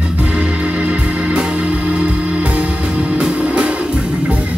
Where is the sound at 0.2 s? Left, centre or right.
Right.